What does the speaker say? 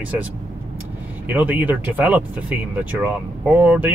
He says, you know, they either develop the theme that you're on or they